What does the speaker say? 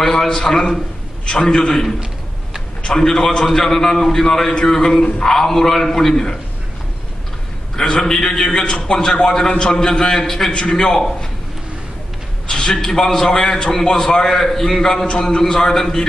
할 산은 전교조입니다. 전교조가 존재하는 한 우리나라의 교육은 암울할 뿐입니다. 그래서 미래교육의 첫 번째 과제는 전교조의 퇴출이며 지식기반사회, 정보사회, 인간존중사회 등 미래